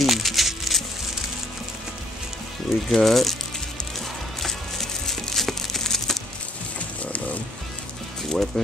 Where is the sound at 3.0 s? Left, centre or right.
Centre.